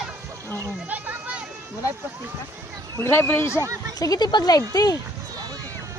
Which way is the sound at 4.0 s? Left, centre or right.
Left.